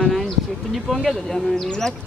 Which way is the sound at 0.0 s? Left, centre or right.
Centre.